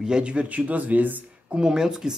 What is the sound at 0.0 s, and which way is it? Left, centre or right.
Speech, right.